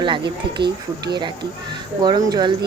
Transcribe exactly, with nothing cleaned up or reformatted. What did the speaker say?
আগে থেকেই ফুটিয়ে রাখি। গরম জল দিয়ে।